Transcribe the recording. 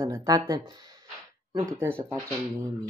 Sănătate, nu putem să facem nimic.